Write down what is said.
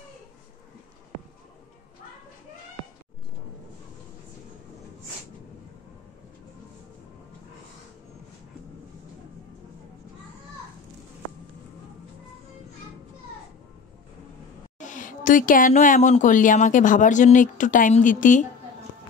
তুই কেন এমন করলি? আমাকে ভাবার জন্য একটু টাইম দিতি।